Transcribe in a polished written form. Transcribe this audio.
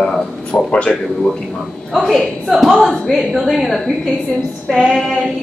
for a project that we're working on. Okay, so all is great. Building in a briefcase seems fairly